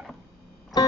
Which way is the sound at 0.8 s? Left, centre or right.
Left.